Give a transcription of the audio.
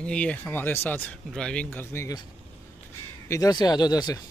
ये हमारे साथ ड्राइविंग करने के। इधर से आ जाओ, इधर से।